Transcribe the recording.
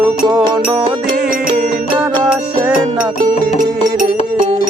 কোনো দিন আর আসে না ফিরে।